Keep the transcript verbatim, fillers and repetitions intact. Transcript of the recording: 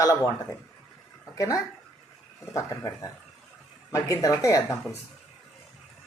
చాలా బాగుంటుంది. ఓకేనా? ఇది పక్కన పెడతాను, మగ్గిన తర్వాత వేద్దాం పులుసు.